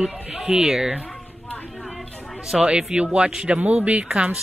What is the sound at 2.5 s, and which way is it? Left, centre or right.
Speech, centre.